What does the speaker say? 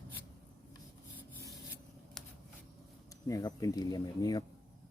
เนี่ยครับเป็นสี่เหลี่ยมแบบนี้ครับ